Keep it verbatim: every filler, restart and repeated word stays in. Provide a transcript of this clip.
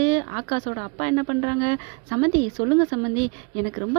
ஆகாஷோட அப்பா என்ன பண்ணுறாங்க, சம்மந்தி சொல்லுங்கள் சம்மந்தி, எனக்கு ரொம்ப